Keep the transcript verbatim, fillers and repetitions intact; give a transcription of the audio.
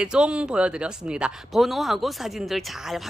종 보여드렸습니다. 번호하고 사진들 잘